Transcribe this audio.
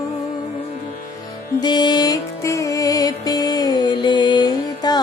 দেখতে পেলে।